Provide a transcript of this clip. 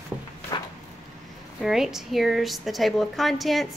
All right, here's the table of contents.